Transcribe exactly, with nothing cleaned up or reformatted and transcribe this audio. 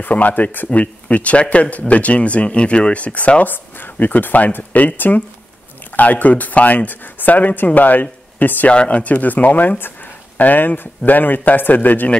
Informatics, we, we checked the genes in, in V O A six cells. We could find eighteen. I could find seventeen by P C R until this moment. And then we tested the gene